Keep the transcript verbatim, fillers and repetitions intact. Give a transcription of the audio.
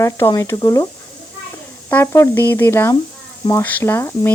টমেটোগুলো। তারপর দিয়ে দিলাম মশলা।